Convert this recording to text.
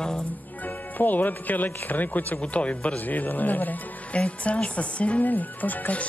По-добре такива леки храни, които са готови, бързи и да не... Добре. Яйца с сирене ли? Какво, как?